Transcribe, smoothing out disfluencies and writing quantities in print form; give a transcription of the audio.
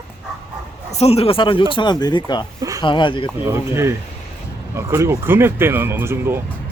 손 들고 사람 요청하면 되니까 강아지가 뛰어오면. 오케이. 아, 그리고 금액대는 어느 정도?